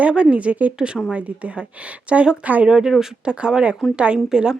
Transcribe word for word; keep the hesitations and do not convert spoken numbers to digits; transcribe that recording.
আবার নিজেকে একটু সময় দিতে হয়। যাই হোক, থাইরয়েডের ওষুধটা খাওয়ার এখন টাইম পেলাম।